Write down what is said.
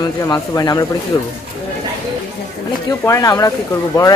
মাস্কও পরে না, আমরা পরে কী করবো? মানে কেউ পরে না, আমরা কী করবো? বড়রা।